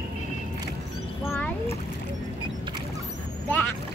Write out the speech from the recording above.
One. Back.